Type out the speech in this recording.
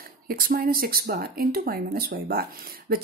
X minus x bar into y minus y bar, which